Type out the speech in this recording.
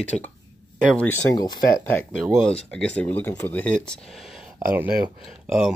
Took every single Fatpack there was. I guess they were looking for the hits. I don't know.